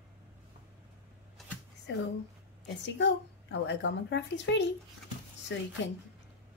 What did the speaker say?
So there you go, our agamograph is ready. So you can